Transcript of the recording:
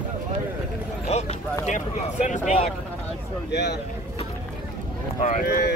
Oh, can't forget center block. Yeah. All right.